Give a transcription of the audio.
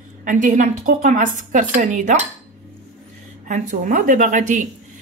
عندي هنا مدقوقه مع السكر سنيده. هانتوما دابا غادي.